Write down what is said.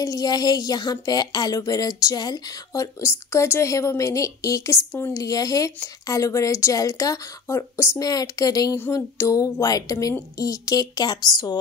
लिया है यहाँ पे aloe vera gel और उसका जो है वो मैंने एक स्पून लिया है aloe vera gel का और उसमें ऐड कर रही हूँ 2 विटामिन ई के कैप्सूल।